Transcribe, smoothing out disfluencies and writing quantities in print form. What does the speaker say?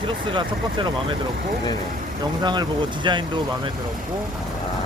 히로스가 첫 번째로 마음에 들었고 네네. 영상을 보고 디자인도 마음에 들었고.